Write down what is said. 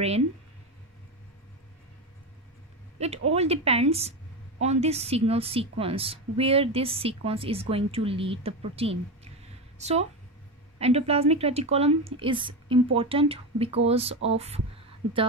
It all depends on this signal sequence, where this sequence is going to lead the protein. So endoplasmic reticulum is important because of the